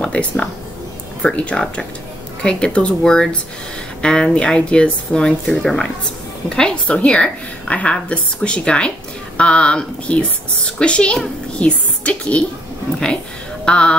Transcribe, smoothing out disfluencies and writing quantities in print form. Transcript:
What they smell for each object. Okay, get those words and the ideas flowing through their minds. Okay, so here I have this squishy guy. He's squishy, he's sticky, okay.